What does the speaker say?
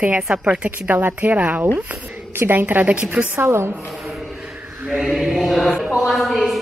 Tem essa porta aqui da lateral, que dá entrada aqui pro salão.